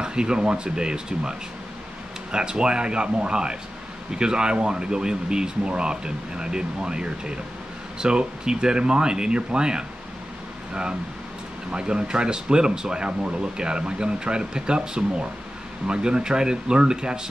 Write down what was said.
Even once a day is too much. That's why I got more hives, because I wanted to go in the bees more often and I didn't want to irritate them. So keep that in mind in your plan. Am I going to try to split them so I have more to look at? Am I going to try to pick up some more? Am I going to try to learn to catch